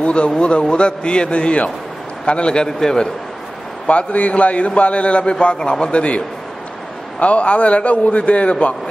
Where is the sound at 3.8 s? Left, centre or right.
Left.